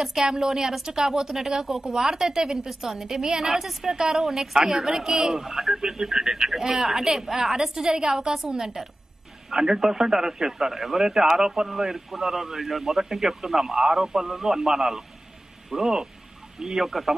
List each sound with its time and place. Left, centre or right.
0.0 s a man's voice: centre